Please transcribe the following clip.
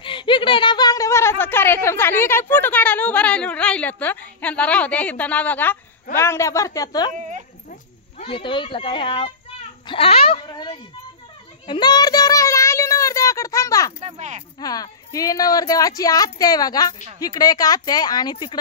इकडे ना बांगड्या भरायचा कार्यक्रम झाली. काय फोटो काढायला उभं राहिलं तर ह्यांना राहू द्या. इथं ना बघा बांगड्या भरत्यात. इथं बघितलं काय ह्या नवरदेव राहायला आले, नवरदेवाकडे थांबा. हा, ही नवरदेवाची आत्या आहे बघा. इकडे एक आत्या आहे आणि तिकडे.